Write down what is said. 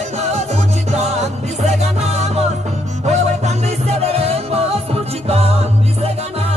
Juchitán dice ganamos, Huehuetán dice veremos, Juchitán dice ganamos.